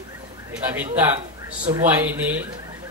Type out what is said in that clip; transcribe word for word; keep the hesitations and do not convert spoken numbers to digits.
Kita minta semua ini.